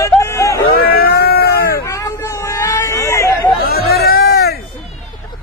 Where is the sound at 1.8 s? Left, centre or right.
Left.